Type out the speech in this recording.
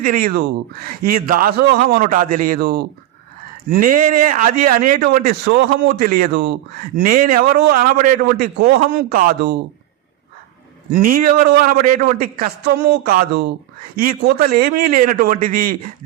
తెలియదు, ఈ దాసోహం అనుట తెలియదు, నేనే అది అనేటువంటి సోహము తెలియదు, నేనెవరు అనబడేటువంటి కోహం కాదు, నీవెవరు అనబడేటువంటి కష్టము కాదు. ఈ కూతలేమీ లేనటువంటిది.